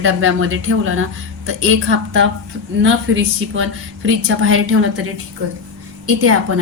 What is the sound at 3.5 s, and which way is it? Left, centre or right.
A woman's voice, right.